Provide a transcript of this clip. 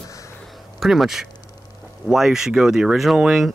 Pretty much why you should go with the original wing.